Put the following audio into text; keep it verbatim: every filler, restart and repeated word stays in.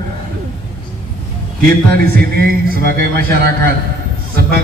Kita di sini sebagai masyarakat, sebagai